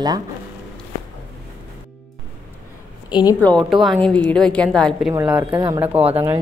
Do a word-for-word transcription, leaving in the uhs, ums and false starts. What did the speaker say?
ഇനി പ്ലോട്ട് വാങ്ങി വീട് വയ്ക്കാൻ താല്പര്യമുള്ളവർക്ക് നമ്മുടെ കോതമംഗലം.